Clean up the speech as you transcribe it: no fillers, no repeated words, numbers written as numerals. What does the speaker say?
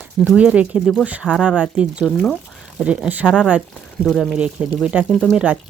ধুয়ে রেখে দেবো সারা রাতের জন্য, সারা রাত ধরে আমি রেখে দেবো। এটা কিন্তু আমি রাত।